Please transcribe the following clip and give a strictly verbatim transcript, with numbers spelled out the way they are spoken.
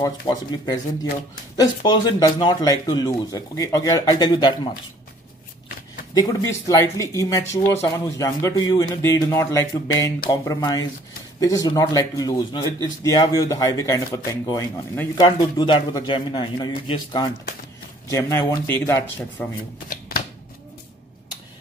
Possibly present here. This person does not like to lose. Okay, okay, I'll, I'll tell you that much. They could be slightly immature, someone who's younger to you, you know, they do not like to bend, compromise. They just do not like to lose. You know, it, it's their way or the highway kind of a thing going on. You know, you can't do, do that with a Gemini. You know, you just can't. Gemini won't take that shit from you.